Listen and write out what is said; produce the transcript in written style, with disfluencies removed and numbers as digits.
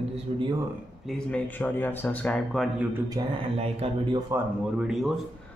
In this video, please make sure you have subscribed to our YouTube channel and like our video for more videos.